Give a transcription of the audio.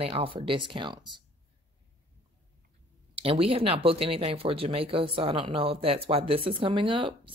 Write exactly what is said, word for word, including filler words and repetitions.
They offer discounts. And we have not booked anything for Jamaica, so I don't know if that's why this is coming up.